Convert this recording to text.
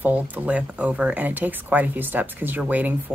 Fold the lip over, and it takes quite a few steps because you're waiting for